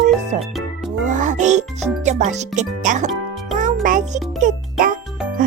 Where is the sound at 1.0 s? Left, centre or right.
Right.